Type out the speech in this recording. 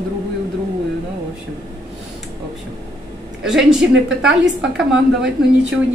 Другую в другую. Ну, в общем. Женщины пытались покомандовать, но ничего не